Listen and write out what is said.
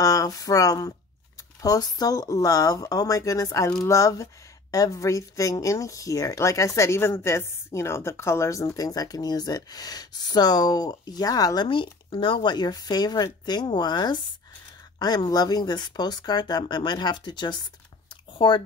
From Postalove. Oh my goodness, I love everything in here. Like I said, even this, you know, the colors and things, I can use it. So yeah, let me know what your favorite thing was. I am loving this postcard. I might have to just hoard.